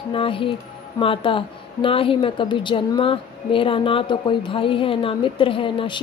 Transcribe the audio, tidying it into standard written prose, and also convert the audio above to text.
ना ही माता, ना ही मैं कभी जन्मा। मेरा ना तो कोई भाई है, ना मित्र है, ना।